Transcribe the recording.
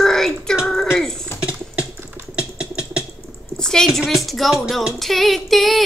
It's dangerous to go, don't take this.